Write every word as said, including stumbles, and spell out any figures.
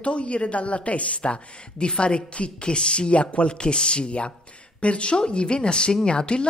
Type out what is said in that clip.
Togliere dalla testa di fare chi che sia, qual che sia. Perciò gli viene assegnato il